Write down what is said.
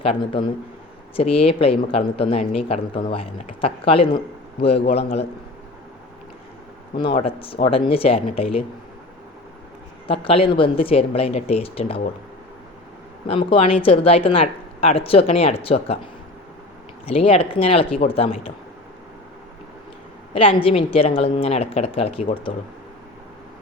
കടന്നിട്ടൊന്ന് ചെറിയ ഫ്ലെയിം കടന്നിട്ടൊന്ന് എണ്ണയിൽ കടന്നിട്ടൊന്ന് വഴന്നിട്ടോ. തക്കാളി ഒന്ന് വേഗോളങ്ങൾ ഒന്ന് ഉടഞ്ഞ് ചേരണിട്ട് അതിൽ തക്കാളി ഒന്ന് വെന്ത് ചേരുമ്പോഴേ അതിന്റെ ടേസ്റ്റ് ഉണ്ടാവുള്ളൂ. നമുക്ക് വേണമെങ്കിൽ ചെറുതായിട്ടൊന്ന് അടച്ചു വെക്കണമെങ്കിൽ അടച്ചു വെക്കാം, അല്ലെങ്കിൽ ഇടയ്ക്ക് ഇങ്ങനെ ഇളക്കി കൊടുത്താൽ മതി കേട്ടോ. ഒരു 5 മിനിറ്റ് നേരം നിങ്ങളിങ്ങനെ ഇടയ്ക്കിടയ്ക്ക് ഇളക്കി കൊടുത്തോളൂ.